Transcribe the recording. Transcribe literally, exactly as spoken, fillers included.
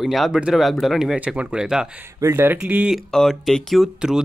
ಇನ್ನು ಯಾವ್ದು ಬಿಡ್ತೀರೋ ಯಾವ್ದು ಬಿಡಲ್ಲ ನೀವೇ ಚೆಕ್ ಮಾಡ್ಕೊಳ್ಳಿ, ಆಯಿತಾ? Will directly take you through.